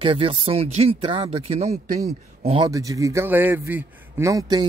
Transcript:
Que é a versão de entrada, que não tem roda de liga leve, não tem